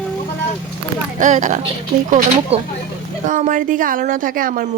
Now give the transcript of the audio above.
এই তাকা দেখি কো তোর মুখ কো। তো আমার দিকে আলো না থাকে আমার মুখ।